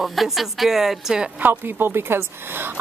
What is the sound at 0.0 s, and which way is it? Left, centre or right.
A woman's voice, centre.